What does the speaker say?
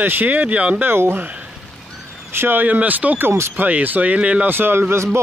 Kedjan då kör ju med Stockholmspriser i lilla Sölvesborg.